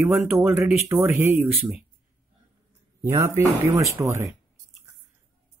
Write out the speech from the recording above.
P1 तो already store है ही उसमें, यहाँ पे P1 store है।